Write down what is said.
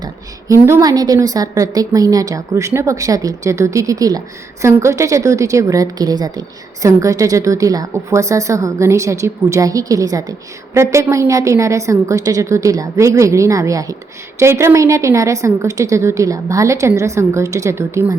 हिंदू मान्यतेनुसार प्रत्येक महिन्याच्या कृष्ण पक्षातील चतुर्थी तिथीला संकष्ट चतुर्थीचे व्रत केले जाते. संकष्ट चतुर्थीला उपवासासह गणेशाची पूजाही केली जाते. प्रत्येक महिन्यात येणाऱ्या संकष्ट चतुर्थीला वेगवेगळी नावे आहेत. चैत्र महिन्यात येणाऱ्या संकष्ट चतुर्थीला भालचंद्र संकष्ट चतुर्थी म्हणतात.